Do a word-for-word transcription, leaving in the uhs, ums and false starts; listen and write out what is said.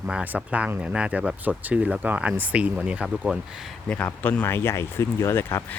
มาสะพรั่งเนี่ยน่าจะแบบสดชื่นแล้วก็unseen กว่านี้ครับทุกคนเนี่ยครับต้นไม้ใหญ่ขึ้นเยอะเลยครับ